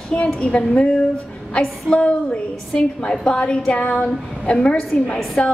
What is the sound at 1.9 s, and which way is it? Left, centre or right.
A woman's voice, left.